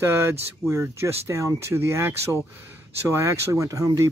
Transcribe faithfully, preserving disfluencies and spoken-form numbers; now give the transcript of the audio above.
Studs. We're just down to the axle. So I actually went to Home Depot.